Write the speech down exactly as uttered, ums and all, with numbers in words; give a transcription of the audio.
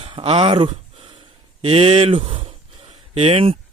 ಆರು, ಏಳು, ಎಂಟು.